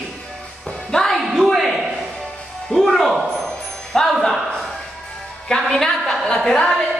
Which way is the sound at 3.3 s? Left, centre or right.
Centre.